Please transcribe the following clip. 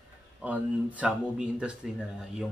On sa movie industry na yung